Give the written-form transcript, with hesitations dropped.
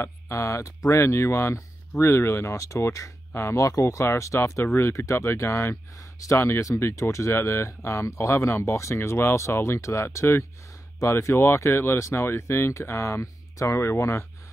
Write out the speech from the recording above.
It's a brand new one, really, really nice torch. Like all Klarus stuff, they've really picked up their game, starting to get some big torches out there. I'll have an unboxing as well, so I'll link to that too. But if you like it, let us know what you think. Tell me what you want to